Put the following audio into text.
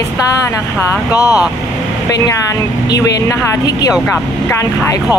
สตานะคะก็เป็นงานอีเวนต์นะคะที่เกี่ยวกับการขายของ